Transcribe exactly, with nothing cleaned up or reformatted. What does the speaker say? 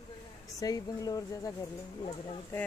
सही बंगलोर जैसा घर लग रहा है।